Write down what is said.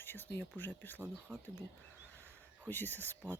Чесно, я б уже пішла до хати, бо хочеться спати.